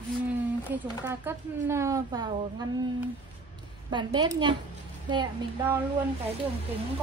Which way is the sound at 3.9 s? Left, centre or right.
Centre.